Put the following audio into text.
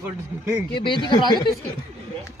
के बेइज्जती कर रहा है तू इसकी?